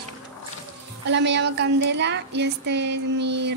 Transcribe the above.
Hola, me llamo Candela y este es mi